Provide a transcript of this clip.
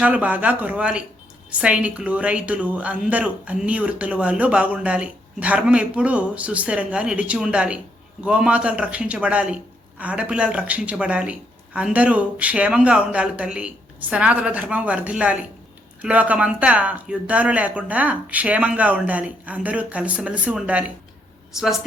బాగా కురవాలి. సైనికులు, రైతులు అందరూ అన్ని వృత్తుల వాళ్ళు బాగుండాలి. ధర్మం ఎప్పుడూ సుస్థిరంగా నిలిచి ఉండాలి. గోమాతలు రక్షించబడాలి. ఆడపిల్లలు రక్షించబడాలి. అందరూ క్షేమంగా ఉండాలి తల్లి. సనాతన ధర్మం వర్ధిల్లాలి. లోకమంతా యుద్ధాలు లేకుండా క్షేమంగా ఉండాలి. అందరూ కలిసిమెలిసి ఉండాలి. స్వస్తి.